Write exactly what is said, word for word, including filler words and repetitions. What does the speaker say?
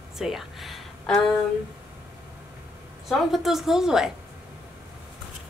So yeah. Um, so I'm gonna put those clothes away.